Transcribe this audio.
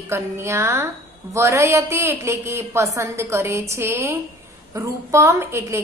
કન્યા, વરયતે એટલે કે પસંદ કરે છે, રૂપમ એટલે.